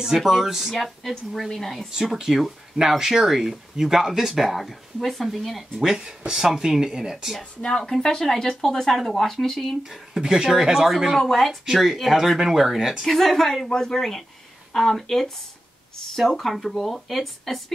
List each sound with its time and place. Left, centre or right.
0.0 s speech: centre
1.5 s speech: centre
2.1 s speech: centre
5.9 s speech: right
6.3 s speech: centre
7.6 s speech: centre
10.1 s speech: centre
11.1 s speech: centre
13.0 s speech: centre
13.7 s speech: centre
13.9 s speech: centre